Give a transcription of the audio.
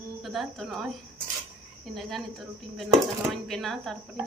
ᱠᱟᱫᱟ᱾ ᱛᱚ ᱱᱚᱜᱼᱚᱭ ᱤᱱᱟᱹᱜ ᱜᱟᱱ ᱱᱤᱛᱚᱜ ᱨᱩᱴᱤᱧ ᱵᱮᱱᱟᱣ ᱮᱫᱟ, ᱱᱚᱣᱟᱧ ᱵᱮᱱᱟᱣ, ᱛᱟᱨᱯᱚᱨᱮ᱾